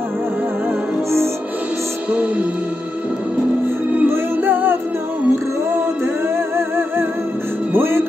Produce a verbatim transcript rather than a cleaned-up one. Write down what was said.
Wspomnij moją dawną urodę, moje